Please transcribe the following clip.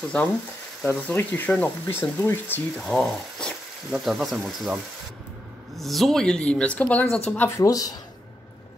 Zusammen, da das so richtig schön noch ein bisschen durchzieht. Oh, läuft das Wasser im Mund zusammen. So, ihr Lieben, jetzt kommen wir langsam zum Abschluss.